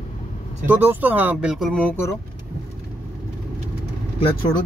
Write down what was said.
तो दोस्तों हाँ बिल्कुल मूव करो, क्लच छोड़ो।